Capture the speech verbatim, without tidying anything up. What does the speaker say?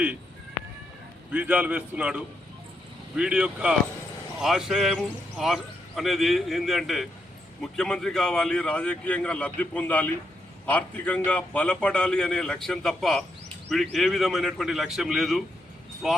బీజాలు వేస్తున్నాడు. వీడి యొక్క ఆశయం ఆ- అనేది ఏంటి అంటే, ముఖ్యమంత్రి కావాలి, రాజకీయంగా లబ్ధి పొందాలి, ఆర్థికంగా బలపడాలి అనే లక్ష్యం తప్ప వీడికి ఏ విధమైనటువంటి లక్ష్యం లేదు. స్వా.